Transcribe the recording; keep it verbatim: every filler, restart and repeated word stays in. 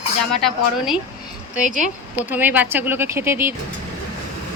জামাটা পরনি। তো এই যে প্রথমেই বাচ্চাগুলোকে খেতে দিই।